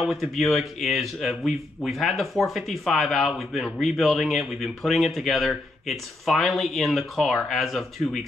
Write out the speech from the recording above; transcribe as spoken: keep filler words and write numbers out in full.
With the Buick is uh, we've we've had the four fifty-five out, we've been rebuilding it, we've been putting it together. It's finally in the car as of two weeks.